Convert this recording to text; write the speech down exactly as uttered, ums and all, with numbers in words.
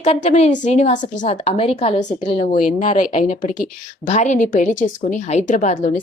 కంఠమనేని శ్రీనివాస ప్రసాద్ అమెరికాలో సెటిల్ అయిన ఓ ఎన్ఆర్ఐ అయినప్పటికీ భార్యని పెళ్లి చేసుకుని హైదరాబాద్లోనే.